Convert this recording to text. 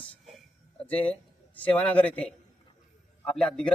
जे सेवानगर येथे आपल्या दिग्रस.